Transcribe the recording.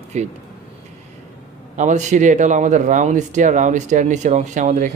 Fit. আমাদের সিঁড়ি, এটা হলো আমাদের round stair. Round stair নিচের অংশে আমাদের।